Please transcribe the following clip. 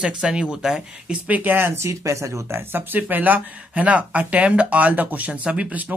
Section ही होता है, इस पे क्या है, अनसीन पैसेज होता है। सबसे पहला है ना, attempt all the question, सभी प्रश्नों।